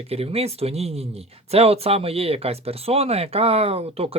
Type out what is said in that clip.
Керівництво, ні, ні, ні. Це от саме є якась персона, яка то.